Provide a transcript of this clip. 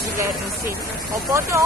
Κυβέρνηση. Οπότε.